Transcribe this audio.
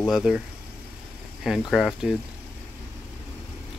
Leather, handcrafted.